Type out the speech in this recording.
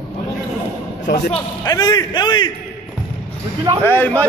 Changé. Eh mais oui, mais oui. Eh,